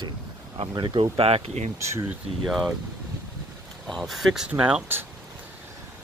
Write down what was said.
I'm going to go back into the fixed mount.